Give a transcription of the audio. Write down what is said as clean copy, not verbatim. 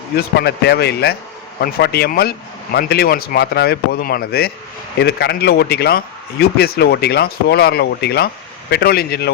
Use பண்ண தேவையில்லை. 140 ml monthly once மாற்றினாவே போதுமானது. இது கரண்ட்டில் ஓட்டிக்கலாம், யூபிஎஸ்சில் ஓட்டிக்கலாம், சோலாரில் ஓட்டிக்கலாம், பெட்ரோல் இன்ஜினில்.